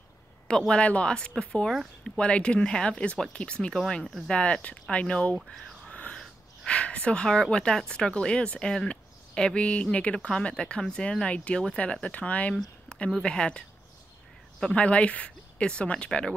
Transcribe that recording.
But what I lost before, what I didn't have, is what keeps me going. That I know so hard what that struggle is. And every negative comment that comes in, I deal with that at the time. I move ahead. But my life is so much better.